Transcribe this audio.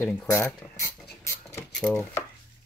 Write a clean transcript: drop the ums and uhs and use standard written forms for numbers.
Getting cracked. So.